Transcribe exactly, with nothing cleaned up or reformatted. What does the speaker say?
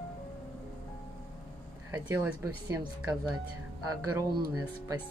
Хотелось бы всем сказать огромное спасибо.